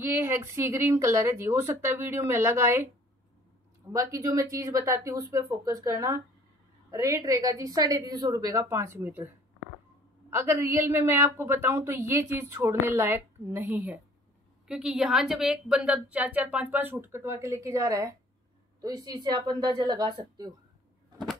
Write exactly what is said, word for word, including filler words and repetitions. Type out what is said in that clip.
ये है सी green colour है जी, हो सकता है वीडियो में अलग आए, बाकी जो मैं चीज़ बताती हूँ उस पर फोकस करना। रेट रहेगा जी साढ़े तीन सौ रुपये का पाँच मीटर। अगर रियल में मैं आपको बताऊं तो ये चीज़ छोड़ने लायक नहीं है, क्योंकि यहाँ जब एक बंदा चार चार पाँच पाँच सूट कटवा के लेके जा रहा है तो इस चीज़ से आप अंदाजा लगा सकते हो।